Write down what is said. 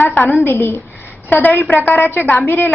आणून दिली. सदरील प्रकाराचे गांभीर्य.